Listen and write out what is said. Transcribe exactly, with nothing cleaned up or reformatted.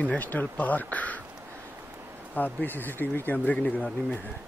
National park आप भी सी C T V कैमरे की निगरानी में है।